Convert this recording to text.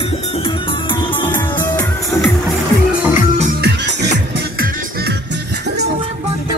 (no speech)